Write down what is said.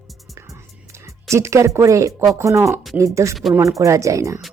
চিৎকার করে কখনো নির্দোষ প্রমাণ করা যায় না।